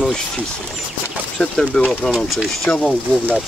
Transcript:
Ścisłą. Przedtem był ochroną częściową, główna.